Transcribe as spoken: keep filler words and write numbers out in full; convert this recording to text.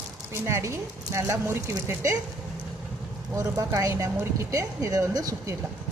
பின்னாடி நல்லா முறுக்கி விட்டுட்டு ஒரு ரூபாய் காயினை முறுக்கிட்டு இதை வந்து சுற்றிடலாம்.